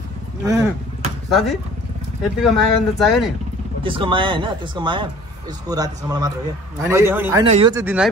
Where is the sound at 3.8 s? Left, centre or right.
Centre.